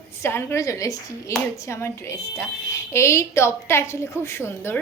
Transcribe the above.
স্নান করে চলে এসেছি। এই হচ্ছে আমার ড্রেসটা। এই টপটা অ্যাকচুয়ালি খুব সুন্দর।